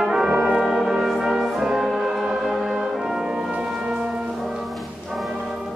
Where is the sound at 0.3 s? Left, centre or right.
Right.